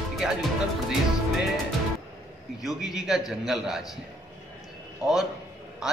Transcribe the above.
देखिए, आज उत्तर प्रदेश में योगी जी का जंगल राज है और।